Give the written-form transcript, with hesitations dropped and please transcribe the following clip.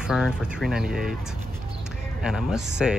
Fern for $3.98. And I must say,